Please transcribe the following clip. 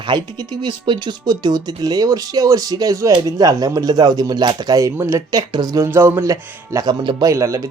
हाय ते किती 20-25 पोते होते ते. लय वर्षी या वर्षी काय सोयाबीन झालं नाही. म्हणलं जाऊ दे म्हणलं, आता काय म्हणलं ट्रॅक्टरच घेऊन जाऊ म्हणलं. लका म्हणलं बैलाला बी.